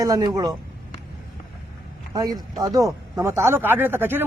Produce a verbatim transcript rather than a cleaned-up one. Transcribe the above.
ಇಲ್ಲ ನೀವುಗಳು. ಆ, ಇದು- ಅದು ನಮ್ಮ ತಾಲೂಕು ಆಡಳಿತ ಕಚೇರಿ.